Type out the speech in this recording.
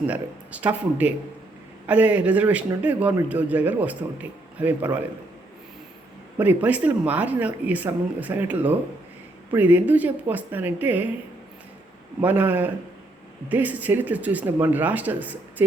Stuff ఉంటే, అదే reservation ఉంటే గవర్నమెంట్ ఉద్యోగాలు వస్తూ ఉంటాయి, అవేం పర్వాలేదు. మరి పరిస్థితులు మారిన ఈ సంఘటనలో ఇప్పుడు ఇది ఎందుకు చెప్పుకొస్తున్నానంటే, మన దేశ చరిత్ర చూసిన, మన రాష్ట్ర.